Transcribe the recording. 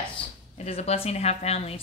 It is a blessing to have family.